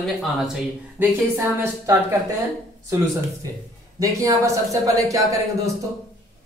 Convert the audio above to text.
में आना चाहिए। देखिए इसे हम स्टार्ट करते हैं सॉल्यूशन से। देखिए यहाँ पर सबसे पहले क्या करेंगे दोस्तों,